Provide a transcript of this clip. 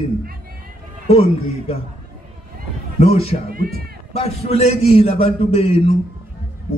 Ongqika noShaka ukuthi bahlulekile abantu benu.